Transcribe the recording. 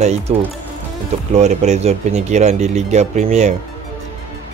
Itu untuk keluar daripada zon penyingkiran di Liga Premier.